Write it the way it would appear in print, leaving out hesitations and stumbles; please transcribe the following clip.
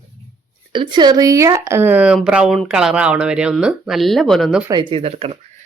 ഒരു ചെറിയ brown colour ആവണ വരെ ഒന്ന് നല്ല പോലെ ഒന്ന് ഫ്രൈ ചെയ്തെടുക്കണം.